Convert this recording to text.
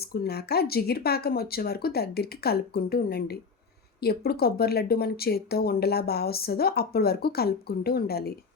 వేసుకున్నాక జిగిరి పాకం వచ్చే వరకు దగ్గరికి కలుపుకుంటూ ఉండండి. ఎప్పుడు కొబ్బరి లడ్డు మన చేత్తో ఉండలా బాగా వస్తుందో అప్పటి వరకు కలుపుకుంటూ ఉండాలి.